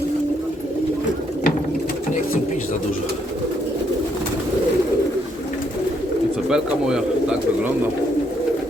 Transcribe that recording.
Nie chcę pić za dużo. I cepelka moja tak wygląda.